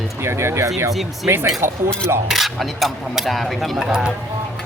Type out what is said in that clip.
เดี๋ยวเดี๋ยวเดี๋ยวเดี๋ยว ซิมซิม ไม่ใส่ข้าวปุ้นหรอ อันนี้ตำธรรมดาไปกิน ธรรมดา